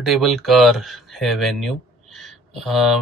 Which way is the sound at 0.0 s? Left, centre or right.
Centre.